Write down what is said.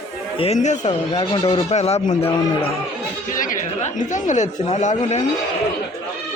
ఏం చేస్తావు? లేకుంటే 1 రూపాయి లాభం ఉంది ఏమన్నా? నిజంగా లేదు చిన్న, లేకుంటే ఏమి?